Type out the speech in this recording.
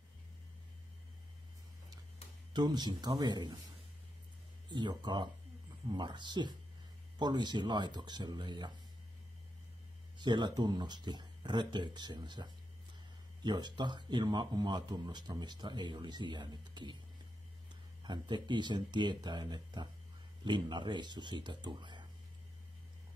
Tunsin kaverin, joka marssi poliisilaitokselle ja siellä tunnusti rötöksensä, joista ilman omaa tunnustamista ei olisi jäänyt kiinni. Hän teki sen tietäen, että linnareissu siitä tulee.